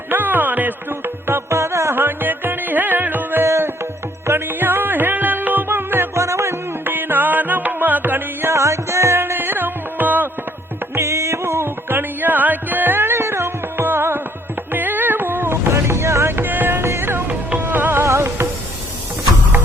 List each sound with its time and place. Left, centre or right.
0.1 s music: right
1.5 s music: right
2.0 s music: right
3.4 s music: right
4.3 s music: right
6.1 s music: right
6.8 s music: right
8.5 s music: right
11.0 s music: right
11.9 s music: right
14.7 s music: right
15.7 s music: right
18.0 s music: right